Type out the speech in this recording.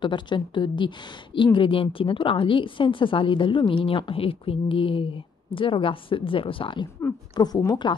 100% di ingredienti naturali, senza sali d'alluminio e quindi zero gas, zero sali. Profumo classico.